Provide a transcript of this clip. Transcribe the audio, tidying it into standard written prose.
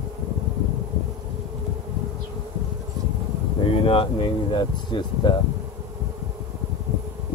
Maybe not. Maybe that's just.